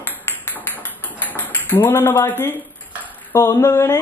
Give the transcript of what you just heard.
മൂന്നെണ്ണം ബാക്കി. ഓ, ഒന്ന് വീണ്.